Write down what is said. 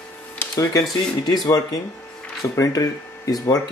So you can see it is working. So printer is working.